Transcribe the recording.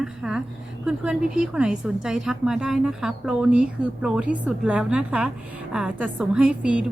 นะคะ เพื่อนๆ พี่ๆ คนไหนสนใจทักมาได้นะคะ โปรนี้คือโปรที่สุดแล้วนะคะ จะส่งให้ฟรี